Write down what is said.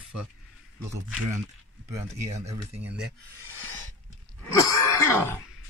A lot of burnt air and everything in there.